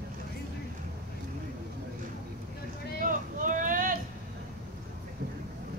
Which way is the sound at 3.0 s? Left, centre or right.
Right.